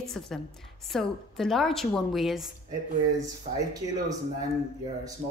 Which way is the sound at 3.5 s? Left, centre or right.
Right.